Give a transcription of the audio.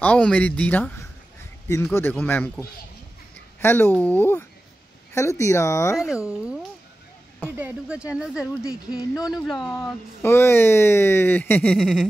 आओ मेरी दीरा, इनको देखो मैम को। Hello hello दीरा। हेलो, डैडू का चैनल जरूर देखें, नोनू व्लॉग्स। ओए।